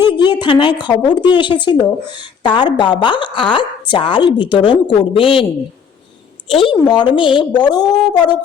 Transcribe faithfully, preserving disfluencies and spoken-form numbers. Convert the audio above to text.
গিয়ে থানায় খবর দিয়ে এসেছিল তার বাবা আজ চাল বিতরণ করবেন। এই মর্মে বড় বড়।